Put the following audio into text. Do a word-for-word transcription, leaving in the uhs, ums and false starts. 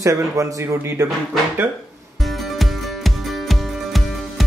seven one zero D W printer.